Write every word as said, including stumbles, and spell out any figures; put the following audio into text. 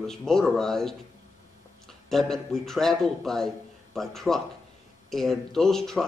Was motorized. That meant we traveled by, by truck, and those trucks.